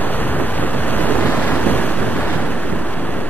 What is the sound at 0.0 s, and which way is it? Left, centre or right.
Waves, left.